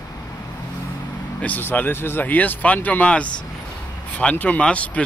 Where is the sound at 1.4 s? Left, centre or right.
Left.